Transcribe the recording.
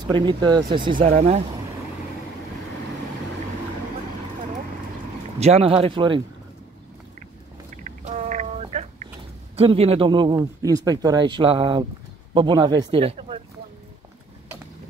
Primit sesizarea mea? Geană Hari Florin. Da. Când vine domnul inspector aici la pe Buna Vestire? Să vă spun.